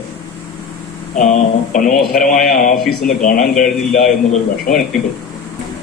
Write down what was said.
മനോഹരമായ ഓഫീസ് ഒന്ന് കാണാൻ കഴിഞ്ഞില്ല എന്നുള്ളൊരു വിഷമം എനിക്കുണ്ട്.